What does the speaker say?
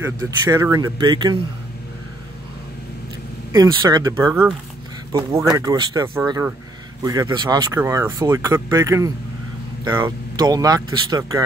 The cheddar and the bacon inside the burger, but we're going to go a step further. We got this Oscar Mayer fully cooked bacon. Now, don't knock this stuff, guys.